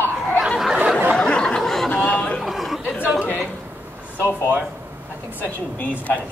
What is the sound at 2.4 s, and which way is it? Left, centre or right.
Chatter, centre.